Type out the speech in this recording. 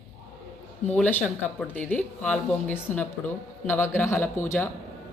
మూల శంఖప్పుడు ఇది పాలు పొంగిస్తున్నప్పుడు నవగ్రహాల పూజ.